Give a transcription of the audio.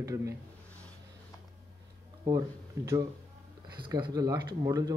में। और जो इसका सबसे लास्ट मॉडल जो।